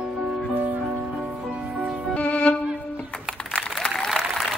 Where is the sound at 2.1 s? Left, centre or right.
Left.